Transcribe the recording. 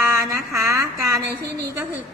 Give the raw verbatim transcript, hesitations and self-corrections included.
นะคะ กาในที่นี้ก็คือ